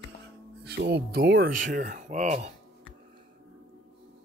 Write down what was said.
These old doors here. Wow.